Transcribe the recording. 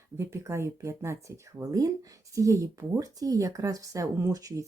Випікаю 15 хвилин. З цієї порції якраз все умощується.